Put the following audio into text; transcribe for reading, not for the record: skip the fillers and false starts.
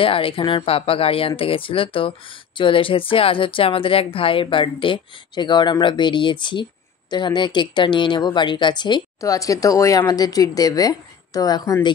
আর এখানে ওর পাপা গাড়ি আনতে গেছিলো, তো চলে এসেছে। আজ হচ্ছে আমাদের এক ভাইয়ের বার্থডে, সে কারণে আমরা বেরিয়েছি। তো এখান থেকে কেকটা নিয়ে নেবো বাড়ির কাছেই। তো আজকে তো ওই আমাদের ট্রিট দেবে। তো এখন।